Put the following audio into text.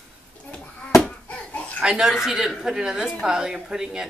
I noticed you didn't put it in this pile. You're putting it